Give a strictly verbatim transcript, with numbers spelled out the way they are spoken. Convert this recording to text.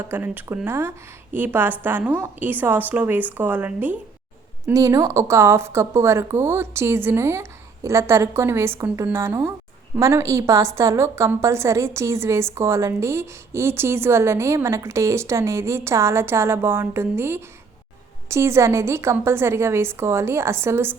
పక్కనుంచుకున్న ఈ పాస్తాను ఈ సాస్లో వేసుకోవాలండి. నేను ఒక హాఫ్ కప్పు వరకు చీజ్ని ఇలా తరుక్కొని వేసుకుంటున్నాను. మనం ఈ పాస్తాలో కంపల్సరీ చీజ్ వేసుకోవాలండి. ఈ చీజ్ వల్లనే మనకు టేస్ట్ అనేది చాలా చాలా బాగుంటుంది. చీజ్ అనేది కంపల్సరీగా వేసుకోవాలి, అస్సలు.